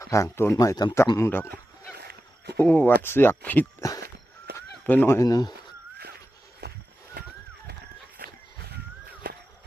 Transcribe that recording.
ข้างต้นไม้ต่ำๆ ดอก โอ้ วัดเชือกผิดไปหน่อยหนึ่ง